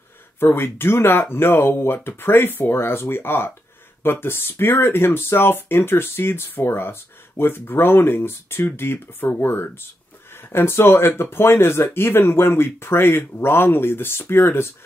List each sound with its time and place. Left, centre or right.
0.4 s speech: left